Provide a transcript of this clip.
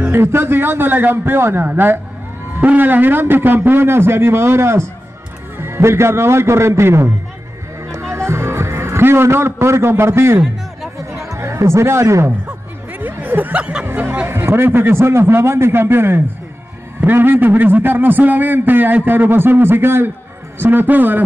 Está llegando la campeona, una de las grandes campeonas y animadoras del carnaval correntino. Qué honor poder compartir escenario con esto que son los flamantes campeones. Realmente felicitar no solamente a esta agrupación musical, sino a todas las